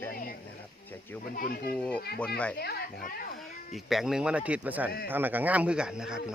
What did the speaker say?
ปลงนี้นะครับเสียจิ๋วเป็นผู้บนไว้นะครับ อีกแปลงหนึ่งวันอาทิตย์ว่าสั่นทางนั้นก็งามคือกันนะครับพี่น้อง